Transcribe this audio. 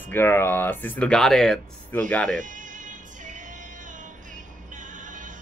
Girl, she still got it. Still got it.